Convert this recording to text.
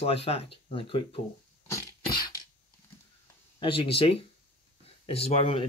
LifeVac and a quick pull. As you can see, this is why we want the